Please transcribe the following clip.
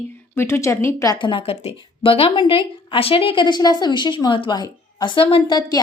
विठूचरणी प्रार्थना करते. बघा मंडळी, आषाढी एकादशीला असं विशेष महत्त्व आहे. असं म्हणतात की.